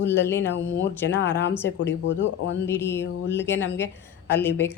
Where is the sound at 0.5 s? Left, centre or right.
Left.